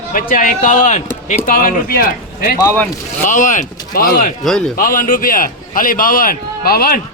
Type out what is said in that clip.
50, 51, 51 રૂપિયા, હે? 52. 52, 52. જોઈ લ્યો. 52 રૂપિયા, ખાલી 52, 52.